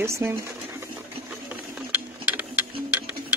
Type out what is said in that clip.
Интересным.